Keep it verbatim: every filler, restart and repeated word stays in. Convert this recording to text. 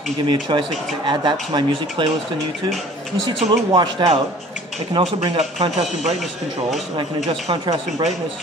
You give me a choice. I can say add that to my music playlist on YouTube. You see it's a little washed out. I can also bring up contrast and brightness controls, and I can adjust contrast and brightness.